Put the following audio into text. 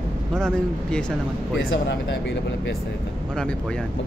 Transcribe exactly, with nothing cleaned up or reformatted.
Maraming pyesa naman po yan. Pyesa, marami tayong available na pyesa dito. Marami po yan.